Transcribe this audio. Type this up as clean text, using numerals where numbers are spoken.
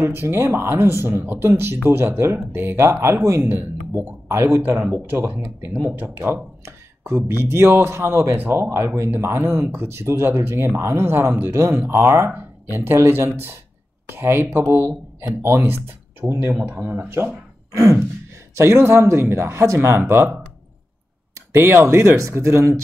중에 많은 수는 어떤 지도자들, 내가 알고 있는, 알고 있다라는 목적어 생략되어 있는 목적격. 그 미디어 산업에서 알고 있는 많은 그 지도자들 중에 많은 사람들은 are intelligent, capable, and honest. 좋은 내용만 다 넣어놨죠? 자, 이런 사람들입니다. 하지만, but they are leaders. 그들은